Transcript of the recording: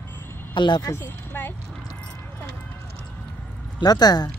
আল্লাহ হাফেজ। বাই। লতা।